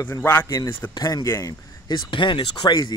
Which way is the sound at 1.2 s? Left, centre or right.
Left.